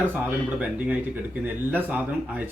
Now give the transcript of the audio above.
സാധനം ഇവിടെ പെൻഡിങ് ആയിട്ട് കിടക്കുന്ന എല്ലാ സാധനവും അയച്ചു.